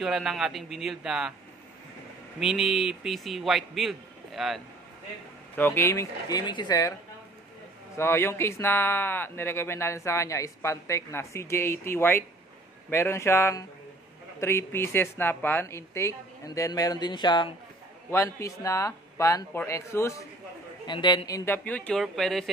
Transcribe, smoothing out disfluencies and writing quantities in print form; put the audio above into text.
Itsura ng ating binild na mini PC white build. Ayan. So gaming si sir. So yung case na nirecommend natin sa kanya is Fantech na CJ80 white. Meron siyang 3 pieces na fan intake, and then meron din siyang 1 piece na fan for exhaust. And then in the future, pwede.